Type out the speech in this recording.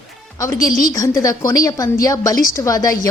ಅವರಿಗೆ ಲೀಗ್ ಹಂತದ ಕೊನೆಯ ಪಂದ್ಯ ಬಲಿಷ್ಠವಾದ.